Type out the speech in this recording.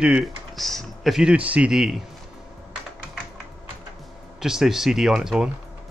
If you do CD, just say CD on its own.